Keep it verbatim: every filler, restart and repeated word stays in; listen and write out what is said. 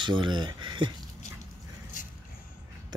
Sore.